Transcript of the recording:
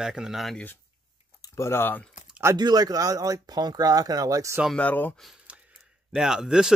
Back in the 90s. But I like punk rock and I like some metal. Now, this